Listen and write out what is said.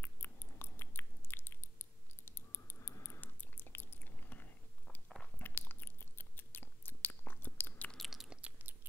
(no speech)